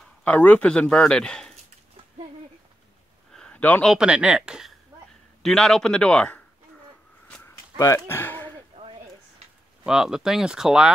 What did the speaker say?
Our roof is inverted. Don't open it, Nick. What? Do not open the door. But, I don't even know where the door is. Well, the thing is collapsed.